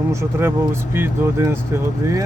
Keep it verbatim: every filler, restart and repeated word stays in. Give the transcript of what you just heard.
Тому що треба успіти до одинадцятої години.